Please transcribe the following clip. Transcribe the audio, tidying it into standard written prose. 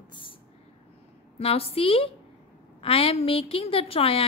Now see, I am making the triangle.